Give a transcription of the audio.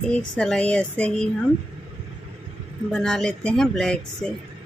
एक सिलाई ऐसे ही हम बना लेते हैं ब्लैक से।